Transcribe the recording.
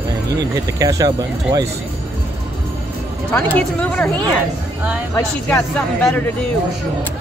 Man, you need to hit the cash out button twice. Tanya keeps moving her hand like she's got something better to do.